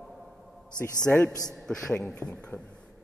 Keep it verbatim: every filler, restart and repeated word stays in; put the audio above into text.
sich selbst beschenken können.